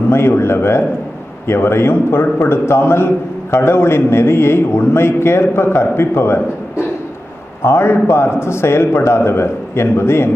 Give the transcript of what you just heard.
உண்மையுள்ளவர், எவரையும் பொருட்படுத்தாமல் கடவுளின் நெறியை உண்மைக்கேற்ப கற்பிப்பவர், ஆள் பார்த்து செயல்படாதவர் என்பது.